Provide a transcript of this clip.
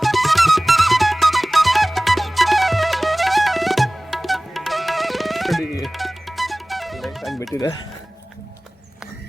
Late ಆಗಿಬಿಟ್ಟಿದೆ.